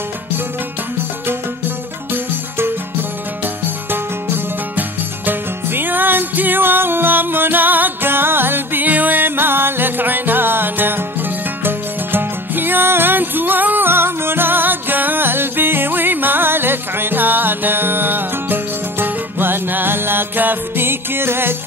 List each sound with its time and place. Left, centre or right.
3.9 s music: right